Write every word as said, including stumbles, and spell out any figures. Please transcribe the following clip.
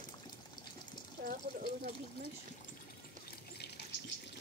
خود اون بیدمش.